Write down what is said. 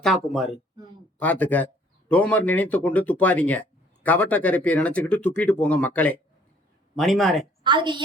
குமார் பார்த்துக்க, டோமர் நினைத்து கொண்டு துப்பாதீங்க, கவட்ட கருப்பியை நினைச்சுக்கிட்டு துப்பிட்டு போங்க மக்களே. மணிமாறன். அதுக்கு.